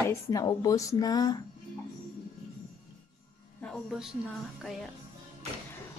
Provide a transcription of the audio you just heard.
Guys, naubos na. Naubos na, kaya.